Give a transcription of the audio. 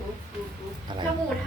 อะไร สบู่